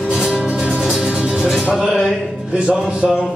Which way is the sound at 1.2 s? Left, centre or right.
Centre.